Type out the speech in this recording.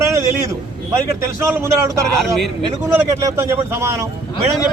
తెలియదు. మరి ఇక్కడ తెలిసిన వాళ్ళు ముందర అడుగుతారు కదా, ఎన్నుకున్న వాళ్ళకి ఎట్లా చెప్తాను చెప్పండి సమాధానం. మేడం.